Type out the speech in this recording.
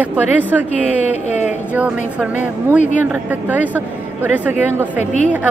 Es por eso que yo me informé muy bien respecto a eso, por eso que vengo feliz a